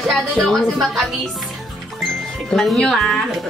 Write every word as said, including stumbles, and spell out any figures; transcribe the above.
Masyado daw kasi matamis. Tikman nyo ah.